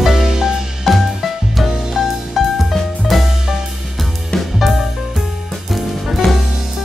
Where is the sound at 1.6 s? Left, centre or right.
Centre.